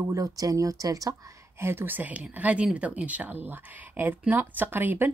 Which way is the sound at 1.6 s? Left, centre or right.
Right.